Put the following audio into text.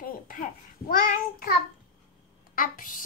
Put 1 cup of